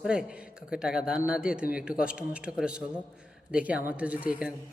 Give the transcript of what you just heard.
করে কাউকে টাকা দান না দিয়ে তুমি একটু কষ্ট মষ্ট করে চলো, দেখি আমাদের যদি এখানে।